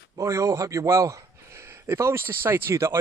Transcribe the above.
Morning all, hope you're well. If I was to say to you that I